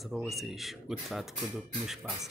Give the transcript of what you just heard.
Pra vocês o trato que eu dou pros meus pássaros.